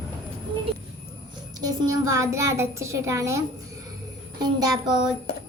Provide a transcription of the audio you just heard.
Guys, ഞാൻ വാതിൽ അടച്ചിട്ടിട്ടാണ് എന്താ ഇപ്പോൾ.